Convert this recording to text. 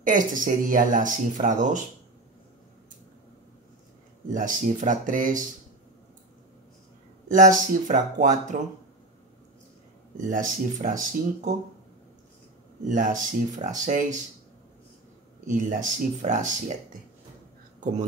Esta sería la cifra 2, la cifra 3, la cifra 4, la cifra 5, la cifra 6 y la cifra 7. Como